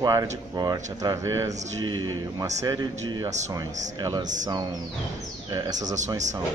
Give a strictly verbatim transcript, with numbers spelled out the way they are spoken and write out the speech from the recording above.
Pecuária de corte, através de uma série de ações, elas são, essas ações são